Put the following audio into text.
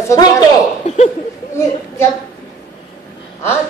Pronto? Ah,